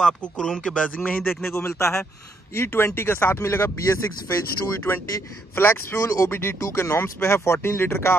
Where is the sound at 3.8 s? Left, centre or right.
Left.